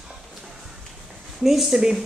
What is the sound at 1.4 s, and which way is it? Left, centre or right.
Speech, centre.